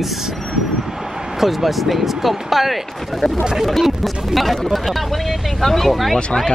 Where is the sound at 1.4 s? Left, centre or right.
Centre.